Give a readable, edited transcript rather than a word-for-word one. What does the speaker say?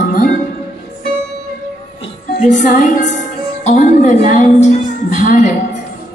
Resides on the land Bharat.